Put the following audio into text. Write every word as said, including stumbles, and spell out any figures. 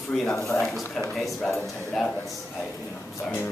Free and on the I can just cut and paste rather than type it out. That's, I, you know, I'm sorry.